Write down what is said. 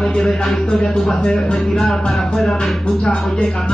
Me lleve la victoria, tú vas a retirar para afuera, escucha, oye, carnal.